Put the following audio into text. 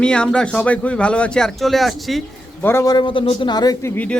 আমরা সবাই খুবই ভালো আছি। আর চলে আসছি বরাবরের মতো নতুন আরও একটি ভিডিও।